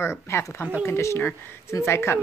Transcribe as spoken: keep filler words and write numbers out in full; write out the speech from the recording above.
Or half a pump of conditioner since I cut